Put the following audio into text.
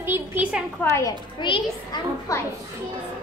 Need peace and quiet. Peace and quiet.